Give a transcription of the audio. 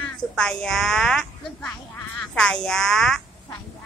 Supaya. Supaya. Saya. Saya.